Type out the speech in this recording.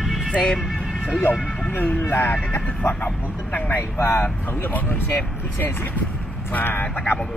Xem sử dụng cũng như là cái cách thức hoạt động của tính năng này và thử cho mọi người xem chiếc xe Jeep mà tất cả mọi người.